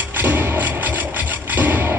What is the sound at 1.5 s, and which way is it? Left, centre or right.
Music, right.